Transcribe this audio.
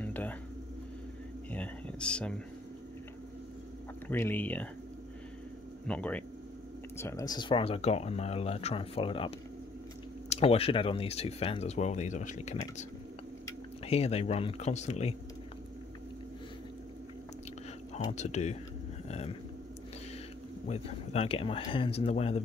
And yeah, it's really not great. So that's as far as I got, and I'll try and follow it up. Oh, I should add on these two fans as well. These obviously connect. Here they run constantly. Hard to do without getting my hands in the way of the